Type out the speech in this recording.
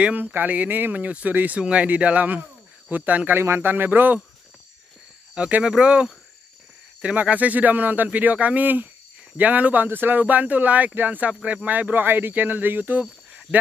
Tim kali ini menyusuri sungai di dalam hutan Kalimantan, my bro. Oke, my bro. Terima kasih sudah menonton video kami. Jangan lupa untuk selalu bantu like dan subscribe My Bro ID channel di YouTube.